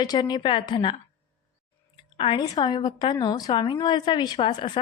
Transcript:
चरणी प्रार्थना. आणि स्वामी भक्तांनो, स्वामींवरचा विश्वास असा.